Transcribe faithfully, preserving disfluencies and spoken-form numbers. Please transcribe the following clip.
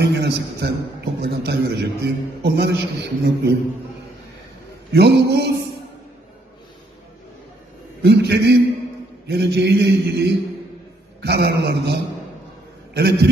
Genel Sekreter Toprak Altay verecektir. Onlar hiç kuşkum yoktur. Yolumuz ülkenin geleceğiyle ilgili kararlarda elektrik